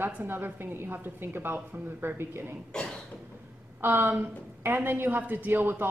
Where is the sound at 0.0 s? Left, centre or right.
Right.